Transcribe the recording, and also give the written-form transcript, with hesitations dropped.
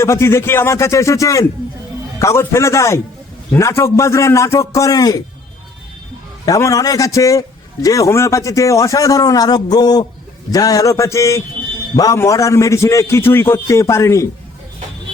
Homeopathy দেখি আমার কাছে এসেছেন, কাগজ ফেলে দেয়, নাটকবাজরা নাটক করে। এমন অনেক আছে যে হোমিওপ্যাথিতে অসাধারণ আরোগ্য, যা অ্যালোপ্যাথিক বা মডার্ন মেডিসিনে কিছুই করতে পারেনি।